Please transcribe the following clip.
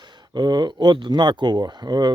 Однаково.